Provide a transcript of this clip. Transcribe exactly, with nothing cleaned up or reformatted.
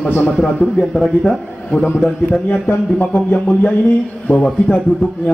Sama-sama teratur di antara kita. Mudah-mudahan kita niatkan di makom yang mulia ini bahwa kita duduknya.